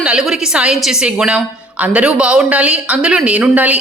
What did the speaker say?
నలుగురికి సాయం చేసే గుణం, అందరూ బాగుండాలి, అందులో నేనుండాలి.